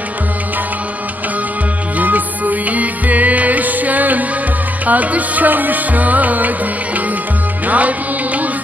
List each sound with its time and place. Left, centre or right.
2.0 s music: right
7.6 s music: right